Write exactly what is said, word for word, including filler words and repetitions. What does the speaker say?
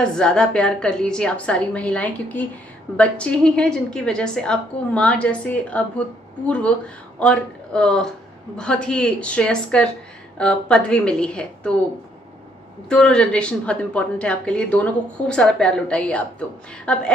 ज़्यादा प्यार कर लीजिए आप सारी महिलाएं, क्योंकि बच्चे ही हैं जिनकी वजह से आपको माँ जैसे अभूतपूर्व और बहुत ही श्रेयस्कर पदवी मिली है। तो दोनों जनरेशन बहुत इंपॉर्टेंट है आपके लिए, दोनों को खूब सारा प्यार लुटाइए आप। तो अब।